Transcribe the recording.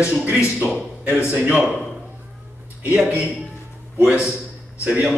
Jesucristo, el Señor. Y aquí, pues, sería